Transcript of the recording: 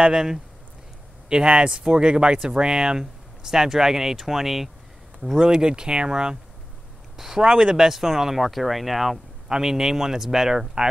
It has 4 gigabytes of RAM, Snapdragon 820, really good camera. Probably the best phone on the market right now. I mean, name one that's better. I